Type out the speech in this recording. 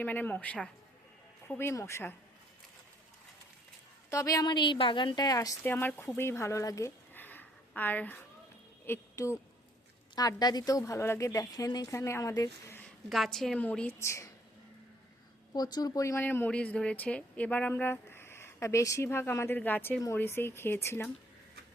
পরিমাণে মশা, খুবই মশা। তবে আমার এই বাগানটায় আসতে আমার খুবই ভালো লাগে, আর একটু আড্ডা দিতেও ভালো লাগে। দেখেন এখানে আমাদের গাছের মরিচ, প্রচুর পরিমাণের মরিচ ধরেছে। এবার আমরা বেশিরভাগ আমাদের গাছের মরিচেই খেয়েছিলাম।